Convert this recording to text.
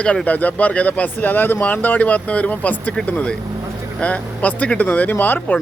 കേട്ടോ ജബ്ബാർ ഇത് ഫസ്റ്റിൽ, അതായത് മാനന്തവാടി ഭാഗത്ത് നിന്ന് വരുമ്പോൾ ഫസ്റ്റ് കിട്ടുന്നത്, ഇനി മാറിപ്പോണ്ട.